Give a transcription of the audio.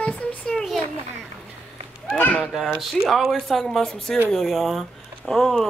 Some cereal now. Oh my gosh, she always talking about some cereal, y'all. Oh.